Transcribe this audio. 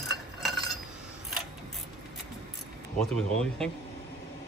What do we call you think?